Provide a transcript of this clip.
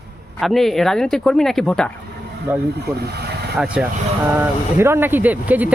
আপনি রাজনৈতিক কর্মী নাকি ভোটার? রাজনীতি কর্মী। আচ্ছা, হিরণ নাকি দেব, কে জিততে?